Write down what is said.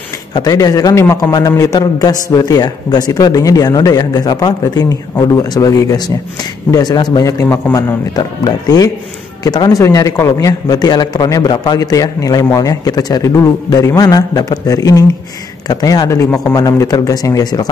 Katanya dihasilkan 5,6 liter gas berarti ya. Gas itu adanya di anoda ya. Gas apa? Berarti ini O2 sebagai gasnya. Ini dihasilkan sebanyak 5,6 liter. Berarti kita kan disuruh nyari kolomnya, berarti elektronnya berapa gitu ya, nilai molnya kita cari dulu. Dari mana? Dapat dari ini. Katanya ada 5,6 liter gas yang dihasilkan.